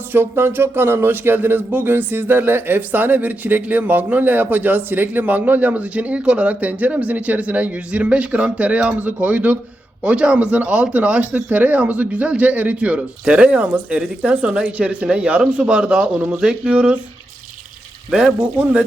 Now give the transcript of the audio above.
Çoktan Çok kanalına hoş geldiniz. Bugün sizlerle efsane bir çilekli magnolia yapacağız. Çilekli magnoliamız için ilk olarak tenceremizin içerisine 125 gram tereyağımızı koyduk. Ocağımızın altını açtık. Tereyağımızı güzelce eritiyoruz. Tereyağımız eridikten sonra içerisine yarım su bardağı unumuzu ekliyoruz. Ve bu un ve